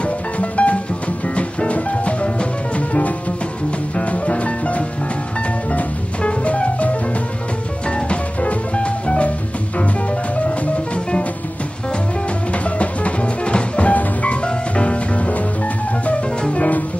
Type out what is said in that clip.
(no speech)